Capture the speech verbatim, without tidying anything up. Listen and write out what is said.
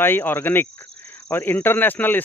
Organic और international.